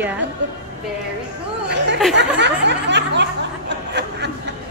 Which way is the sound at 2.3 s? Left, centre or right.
Right.